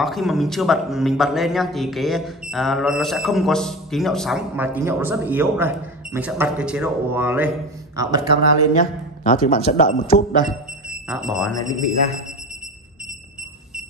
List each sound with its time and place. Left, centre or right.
0.0 s a man's voice: centre
9.2 s speech: left
11.1 s a man's voice: centre
11.5 s speech: centre